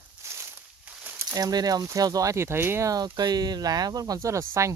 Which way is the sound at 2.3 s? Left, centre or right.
Right.